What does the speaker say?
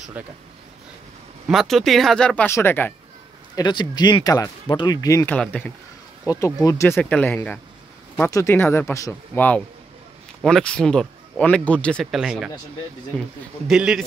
টাকা, মাত্র 3500 টাকায়। এটা হচ্ছে green colour, bottle green colour, দেখেন কত গর্জিয়াস একটা লেহেঙ্গা, মাত্র 3500। ওয়াও, অনেক সুন্দর, অনেক গর্জিয়াস একটা লেহেঙ্গা। দিল্লির।